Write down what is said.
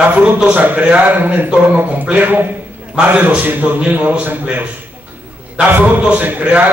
Da frutos al crear en un entorno complejo más de 200,000 nuevos empleos. Da frutos en crear